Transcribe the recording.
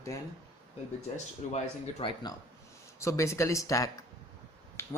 Then we'll be just revising it right now. So basically stack.